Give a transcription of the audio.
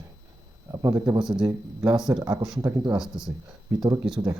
আপনারা দেখতে পাচ্ছেন যে গ্লাসের আকর্ষণটা কিন্তু আসতেছে, ভিতরে কিছু দেখা।